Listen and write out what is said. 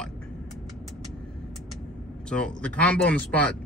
So the combo on the spot